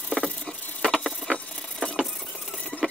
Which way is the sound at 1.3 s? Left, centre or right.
Left.